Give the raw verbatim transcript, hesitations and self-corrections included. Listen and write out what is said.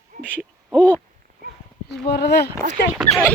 Bir şey. Oo. Biz bu arada.